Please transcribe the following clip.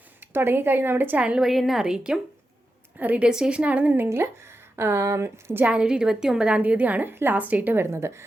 തുടങ്ങിക്കഴിഞ്ഞാൽ നമ്മുടെ ചാനൽ വഴി തന്നെ അറിയിക്കും. റീ രജിസ്ട്രേഷൻ ആണെന്നുണ്ടെങ്കിൽ ജാനുവരി 29-ാം തീയതിയാണ് ലാസ്റ്റ് ഡേറ്റ് വരുന്നത്.